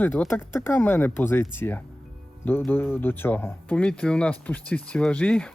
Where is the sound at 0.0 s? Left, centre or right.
Centre.